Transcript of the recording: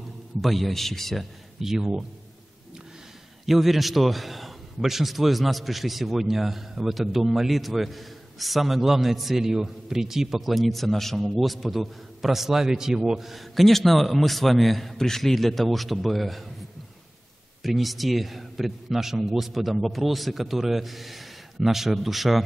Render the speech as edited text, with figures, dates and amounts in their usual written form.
Боящихся Его. Я уверен, что большинство из нас пришли сегодня в этот дом молитвы с самой главной целью прийти, поклониться нашему Господу, прославить Его. Конечно, мы с вами пришли для того, чтобы принести пред нашим Господом вопросы, которые наша душа